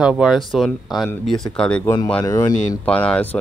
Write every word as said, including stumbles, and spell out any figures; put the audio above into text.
Have her son and basically gunman running pan her son.